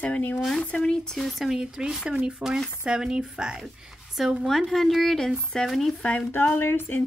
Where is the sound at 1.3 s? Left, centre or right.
Centre.